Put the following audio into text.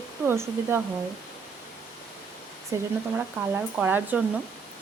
একটু অসুবিধা হয়। সেজন্য তোমরা কালার করার জন্য।